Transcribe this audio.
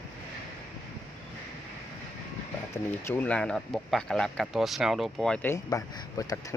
បាទធានាជូនឡានអត់បុកប៉ះកលាប់កាត់តស្ងោដូរពណ៌ទេបាទព្រោះទឹក។